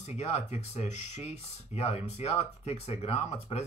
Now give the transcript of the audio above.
Jāķeksē šis, jā, jums jāķeksē grāmatas.